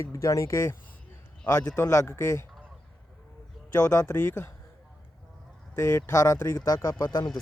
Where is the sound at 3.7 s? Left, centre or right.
Left.